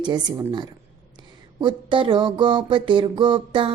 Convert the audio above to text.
చేసి ఉన్నారు. ఉత్తరో గోపతిర్గోప్త.